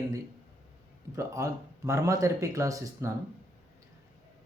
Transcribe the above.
ఇప్పుడు marma therapy class ఇస్తున్నాను.